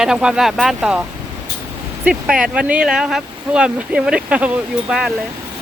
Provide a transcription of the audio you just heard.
ทำความสะอาดบ้านต่อ 18 วันนี้แล้วครับท่วมยังไม่ได้เข้าอยู่บ้านเลย